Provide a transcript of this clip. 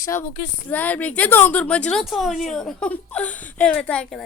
Bugün sizlerle birlikte dondurmacı oynuyorum. Evet arkadaşlar.